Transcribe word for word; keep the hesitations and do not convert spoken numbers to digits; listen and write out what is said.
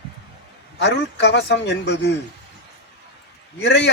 அருள் கவசம் என்பது இறை.